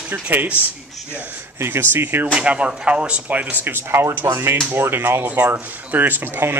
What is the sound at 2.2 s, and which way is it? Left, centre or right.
Speech, right.